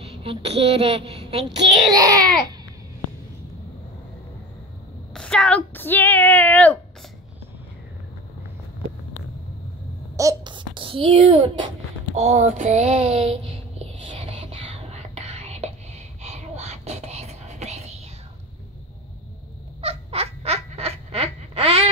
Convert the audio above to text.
And cuter and cuter! So cute! It's cute all day. You shouldn't have a card and watch this video.